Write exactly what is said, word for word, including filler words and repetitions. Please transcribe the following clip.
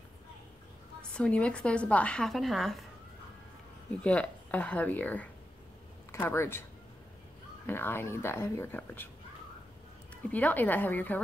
So when you mix those about half and half, you get a heavier coverage. And I need that heavier coverage. If you don't need that heavier coverage,